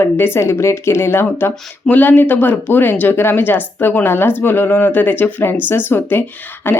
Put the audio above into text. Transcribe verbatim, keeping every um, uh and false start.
Birthday celebrate केलेला होता. मुलांनी तर भरपूर एन्जॉय केला. आम्ही जास्त कोणालाच बोलवलं नव्हतं, त्याचे फ्रेंड्सच होते आणि.